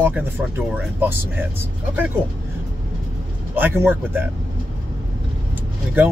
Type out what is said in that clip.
Walk in the front door and bust some heads. Okay, cool. I can work with that. We go